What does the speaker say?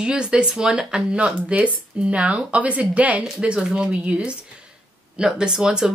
Use this one and not this now. Obviously then this was the one we used, not this one. So